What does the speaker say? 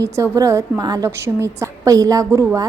व्रत, महालक्ष्मीचा पहिला गुरुवार.